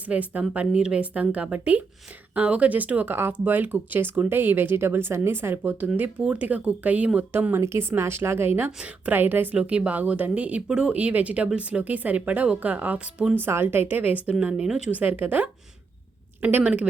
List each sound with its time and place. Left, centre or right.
0.1 s speech: right
6.0 s speech: right
7.5 s speech: right
9.6 s speech: right
13.3 s speech: right
13.8 s speech: right